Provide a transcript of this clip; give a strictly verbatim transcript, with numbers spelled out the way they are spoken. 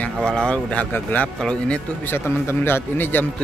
Yang awal-awal udah agak gelap. Kalau ini tuh bisa teman-teman lihat, ini jam.